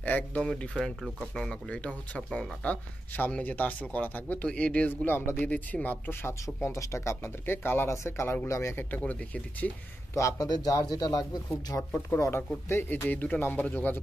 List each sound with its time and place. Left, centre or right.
0.0 s speech: left
4.5 s speech: centre
5.0 s speech: left
5.4 s speech: centre
6.6 s speech: left
7.4 s speech: left
7.9 s speech: left
8.9 s speech: left
10.1 s speech: left
10.5 s speech: left
11.9 s speech: left